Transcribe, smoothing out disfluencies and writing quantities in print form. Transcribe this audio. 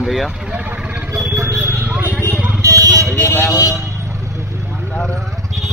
भैया, ये मैं हूँ।